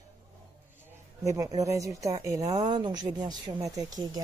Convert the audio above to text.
Mais bon, le résultat est là, donc je vais bien sûr m'attaquer également.